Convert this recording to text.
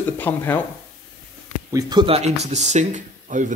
The pump out. We've put that into the sink over